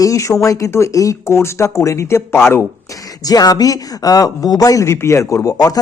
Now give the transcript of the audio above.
এই সময় কিন্তু এই কোর্সটা করে নিতে পারো যে আমি মোবাইল রিপেয়ার করব, অর্থাৎ।